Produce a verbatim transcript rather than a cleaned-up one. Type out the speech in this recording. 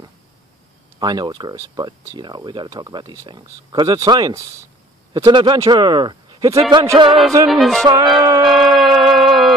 I know it's gross, but, you know, we gotta talk about these things. 'Cause it's science! It's an adventure! It's Adventures in Science!